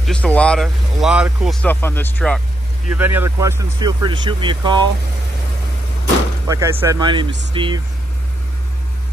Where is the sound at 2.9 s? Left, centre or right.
Centre.